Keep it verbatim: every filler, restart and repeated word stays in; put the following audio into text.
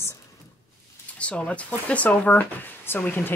So let's flip this over so we can take